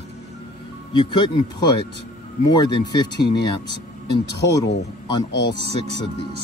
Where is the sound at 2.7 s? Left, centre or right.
Centre.